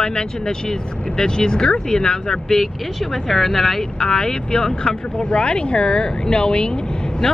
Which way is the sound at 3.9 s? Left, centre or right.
Centre.